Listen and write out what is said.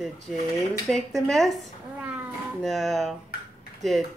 Did James make the mess? No. No. Did